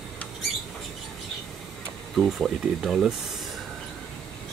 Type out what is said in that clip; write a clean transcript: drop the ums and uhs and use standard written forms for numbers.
2 for $88.